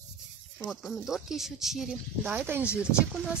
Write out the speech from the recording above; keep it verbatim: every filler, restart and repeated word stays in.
Вот помидорки еще черри. Да, это инжирчик у нас.